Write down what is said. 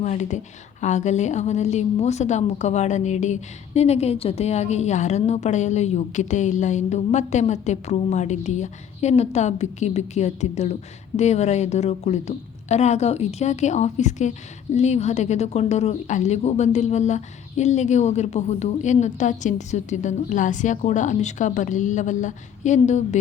ಮಾಡಿದೆ. ಆಗಲೇ ಅವನಲ್ಲಿ ಮೋಸದ ಮುಖವಾಡ ನೀಡಿ ನಿನಗೆ ಜೊತೆಯಾಗಿ ಯಾರನ್ನೂ ಪಡೆಯಲು ಯೋಗ್ಯತೆ ಇಲ್ಲ ಎಂದು ಮತ್ತೆ ಮತ್ತೆ ಪ್ರೂವ್ ಮಾಡಿದ್ದೀಯ ಎನ್ನುತ್ತಾ ಬಿಕ್ಕಿ ಬಿಕ್ಕಿ ಅತ್ತಿದ್ದಳು ದೇವರ ಎದುರು ಕುಳಿತು. ರಾಘವ್ ಇದ್ಯಾಕೆ ಆಫೀಸ್ಗೆ ಲೀವ್ ತೆಗೆದುಕೊಂಡರೂ ಅಲ್ಲಿಗೂ ಬಂದಿಲ್ವಲ್ಲ, ಎಲ್ಲಿಗೆ ಹೋಗಿರಬಹುದು ಎನ್ನುತ್ತಾ ಚಿಂತಿಸುತ್ತಿದ್ದನು. ಲಾಸ್ಯ ಕೂಡ ಅನುಷ್ಕಾ ಬರಲಿಲ್ಲವಲ್ಲ ಎಂದು.